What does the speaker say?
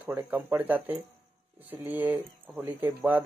थोड़े कम पड़ जाते, इसलिए होली के बाद।